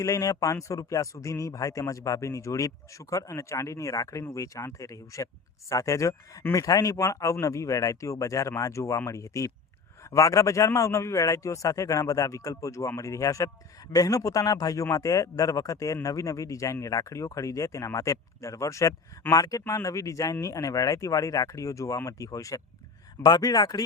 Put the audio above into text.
લઈને 500 રૂપિયા સુધીની ભાઈ તેમજ ભાભીની જોડી સુખડ અને ચાંદીની રાખડીનું વેચાણ થઈ રહ્યું છે. સાથે જ મીઠાઈની પણ અવનવી વેરાયટીઓ બજારમાં જોવા મળી હતી. વાગરા બજારમાં અવનવી વેરાયટીઓ સાથે ઘણા બધા વિકલ્પો જોવા મળી રહ્યા છે. બહેનો પોતાના ભાઈઓ માટે દર વખતે નવી નવી ડિઝાઇનની રાખડીઓ ખરીદે તેના માટે દર વર્ષે માર્કેટમાં નવી ડિઝાઇનની અને વેરાયટીવાળી રાખડીઓ જોવા મળતી હોય છે. ભાભી રાખડી.